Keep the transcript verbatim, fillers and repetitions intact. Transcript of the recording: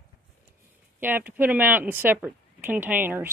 You have to put them out in separate containers.